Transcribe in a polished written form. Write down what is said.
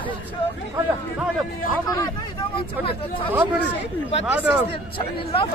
Madam, how many? I know you don't want to touch me, but this is the love.